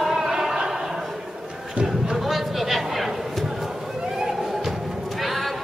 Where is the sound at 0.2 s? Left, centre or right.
Right.